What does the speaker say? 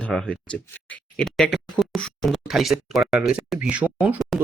ধরা হয়েছে। এটা একটা খুব সুন্দর থালি সেট করা রয়েছে, ভীষণ সুন্দর।